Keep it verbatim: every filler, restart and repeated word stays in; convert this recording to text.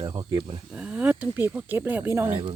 แล้วเขาเก็บมัน เออทั้งปีพอเก็บแล้วพี่น้องนี่ เบิ่ง